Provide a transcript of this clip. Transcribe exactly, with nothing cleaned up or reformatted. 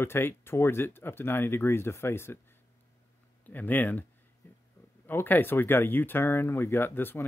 Rotate towards it up to ninety degrees to face it. And then, okay, so we've got a U-turn. We've got this one.